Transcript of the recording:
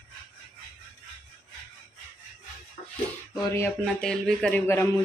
और ये अपना तेल भी करीब गर्म हो।